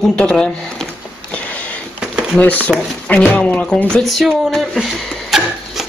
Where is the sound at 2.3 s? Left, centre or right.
Left.